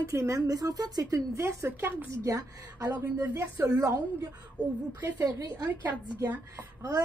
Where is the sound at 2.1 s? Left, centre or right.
Right.